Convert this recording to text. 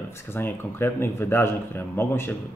Wskazanie konkretnych wydarzeń, które mogą się